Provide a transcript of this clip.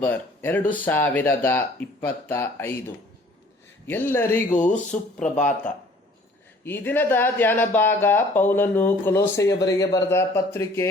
2025. ಎಲ್ಲರಿಗೂ ಸುಪ್ರಭಾತ. ಈ ದಿನದ ಧ್ಯಾನ ಭಾಗ ಪೌಲನು ಕೊಲೊಸ್ಸೆಯವರಿಗೆ ಬರೆದ ಪತ್ರಿಕೆ.